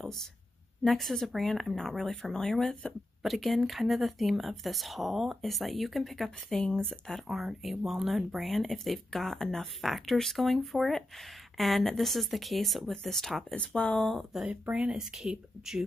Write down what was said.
Next is a brand I'm not really familiar with, but again, kind of the theme of this haul is that you can pick up things that aren't a well-known brand if they've got enough factors going for it. And this is the case with this top as well. The brand is Cape.